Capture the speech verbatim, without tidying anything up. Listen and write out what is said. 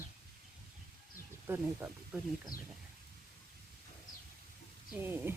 ปลูกต้นนี้ก่อนปลูกต้นนี้ก่อนก็ได้ นี่